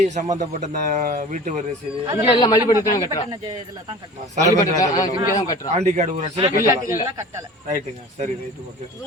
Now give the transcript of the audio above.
சம்பந்தப்பட்ட இந்த வீட்டு வரி ரசீது இங்க எல்லாம் மல்லிப்பட்டு தான் கட்டுறோம். இதுல தான் கட்டுறோம். மல்லிப்பட்டு இங்கே தான் கட்டுறோம். ஆண்டிக்காடு ஊராட்சியில கட்டலாம். இதெல்லாம் கட்டல. ரைட்டுங்க, சரி, ரைட்டு, ஓகே.